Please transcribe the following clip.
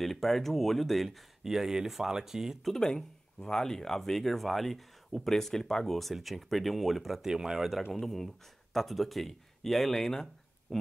Ele perde o olho dele e aí ele fala que tudo bem, vale, a Vhagar vale o preço que ele pagou. Se ele tinha que perder um olho para ter o maior dragão do mundo, tá tudo ok. E a Helaena,